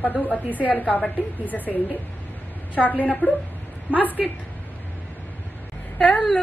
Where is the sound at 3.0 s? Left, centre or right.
Left.